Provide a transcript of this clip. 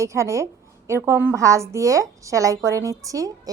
এখানে এরকম ভাঁজ দিয়ে সেলাই করে নিচ্ছি।